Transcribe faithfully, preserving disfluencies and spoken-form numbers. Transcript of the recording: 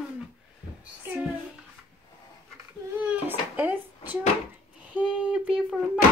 See? This is too heavy for my